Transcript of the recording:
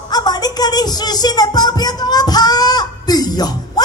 啊，无你佮你随身的保镖共我拍。你呀，我。